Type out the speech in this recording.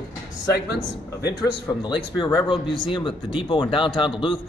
Segments of interest from the Lake Superior Railroad Museum at the Depot in downtown Duluth.